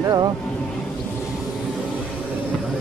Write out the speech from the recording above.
Hello.